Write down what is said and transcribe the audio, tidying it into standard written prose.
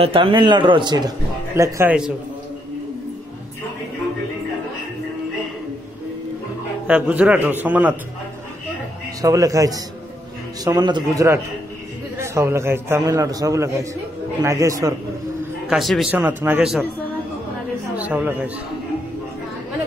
ତାମିଲନାଡୁର ଅଛି, ଏଇଟା ଲେଖା ହେଇଛି ସବୁ। ଗୁଜୁରାଟର ସୋମନାଥ ସବୁ ଲେଖା ହେଇଛି। ସୋମନାଥ ଗୁଜୁରାଟ ସବୁ ଲେଖା ହେଇଛି। ତାମିଲନାଡୁ ସବୁ ଲେଖା ହେଇଛି। ନାଗେଶ୍ୱର, କାଶୀ ବିଶ୍ୱନାଥ, ନାଗେଶ୍ୱର ସବୁ ଲେଖା ହେଇଛି।